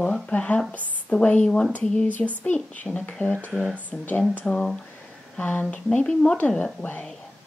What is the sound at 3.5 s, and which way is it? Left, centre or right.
Speech, centre.